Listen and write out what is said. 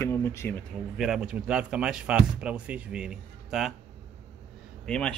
No multímetro, vou virar o multímetro lá, fica mais fácil para vocês verem, tá? Bem mais